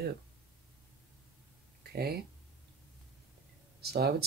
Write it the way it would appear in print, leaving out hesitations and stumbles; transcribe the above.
Okay? So I would